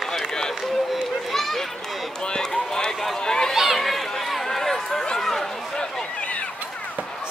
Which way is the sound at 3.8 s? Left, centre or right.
Centre.